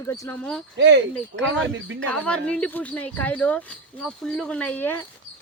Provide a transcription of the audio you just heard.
వచ్చినాము. కవర్ నిండి పూసినాయి కాయలు, ఇంకా ఫుల్గా ఉన్నాయి.